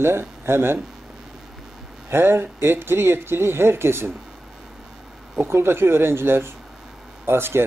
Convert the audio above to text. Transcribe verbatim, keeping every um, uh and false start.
Hemen her etkili yetkili herkesin, okuldaki öğrenciler, asker.